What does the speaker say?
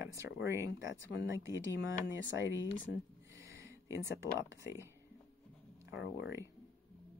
Gotta start worrying. That's when like the edema and the ascites and the encephalopathy are a worry.